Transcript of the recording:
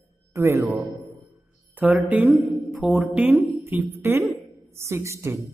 12, 13, 14, 15, 16.